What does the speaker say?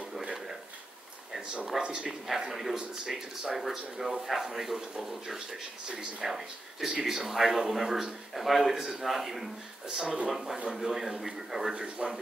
Opioid epidemic. And so roughly speaking, half the money goes to the state to decide where it's going to go, half the money goes to local jurisdictions, cities and counties. Just to give you some high-level numbers. And by the way, this is not even some of the 1.1 billion that we've recovered. There's 1